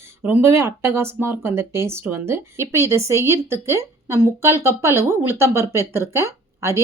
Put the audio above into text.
ரொம்பவே அட்டகாசமாக இருக்கும் அந்த டேஸ்ட் வந்து. இப்போ இதை செய்யறதுக்கு நான் 3/4 கப் அளவு உளுத்தம்பருப்பு எடுத்திருக்கேன். அதே.